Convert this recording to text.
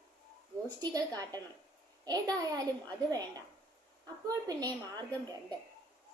ഗോഷ്ഠികൾ കാട്ടണം. ഏതായാലും അത് വേണ്ട. അപ്പോൾ പിന്നെ മാർഗം രണ്ട്.